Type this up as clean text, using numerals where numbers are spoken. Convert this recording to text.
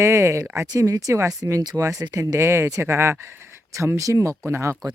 아침 일찍 왔으면 좋았을 텐데 제가 점심 먹고 나왔거든요.